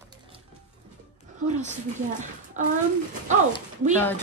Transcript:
What else did we get? Oh, we